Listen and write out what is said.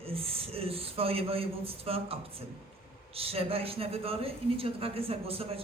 Swoje województwo obcym. Trzeba iść na wybory i mieć odwagę zagłosować.